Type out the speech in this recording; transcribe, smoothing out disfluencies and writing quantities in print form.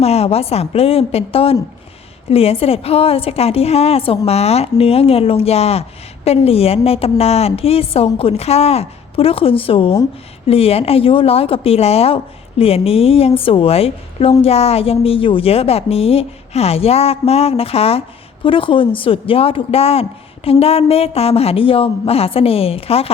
มาวัดสามปลื้มเป็นต้น เหรียญเสด็จพ่อรัชกาลที่ 5 ทรงม้า เนื้อเงินลงยา เป็นเหรียญในตำนานที่ทรงคุณค่า พุทธคุณสูง เหรียญอายุ100กว่าปีแล้ว เหรียญนี้ยังสวย ลงยายังมีอยู่เยอะแบบนี้ หายากมากนะคะ พุทธคุณสุดยอดทุกด้าน ทั้งด้านเมตตามหานิยม มหาเสน่ห์ค้าขาย